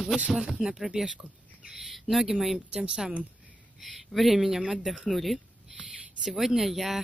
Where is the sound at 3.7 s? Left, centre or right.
Centre.